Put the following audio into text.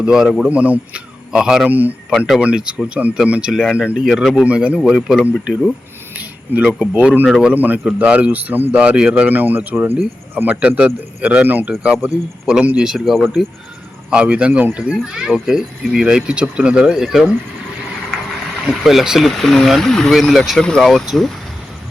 ద్వారా కూడా మనం ఆహారం పంట పండించుకోవచ్చు. అంత మంచి ల్యాండ్ అండి. ఎర్ర భూమి కానీ వరి పొలం పెట్టిరు. ఇందులో ఒక బోరు ఉండడం వల్ల మనకి దారి చూస్తున్నాం. దారి ఎర్రగానే ఉన్నది చూడండి. ఆ మట్టి అంతా ఎర్రగానే ఉంటుంది. కాకపోతే పొలం చేసారు కాబట్టి ఆ విధంగా ఉంటుంది. ఓకే, ఇది రైతు చెప్తున్న ధర ఎకరం 30 లక్షలు చెప్తున్నాం కానీ 28 లక్షలకు రావచ్చు.